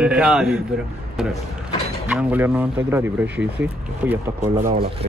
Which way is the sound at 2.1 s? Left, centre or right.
Centre.